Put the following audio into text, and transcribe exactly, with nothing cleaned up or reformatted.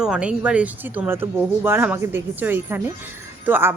অনেকবার এসেছি, তোমরা তো বহুবার আমাকে দেখেছো এইখানে। তো।